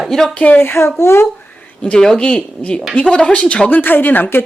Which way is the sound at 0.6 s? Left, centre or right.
Left.